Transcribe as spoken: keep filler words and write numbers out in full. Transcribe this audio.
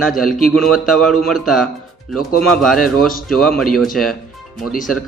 અનાજ હલકી ગુણવત્તાવાળું મળતા લોકોમાં ભારે રોષ જોવા મળ્યો છે. મોદી સરકાર.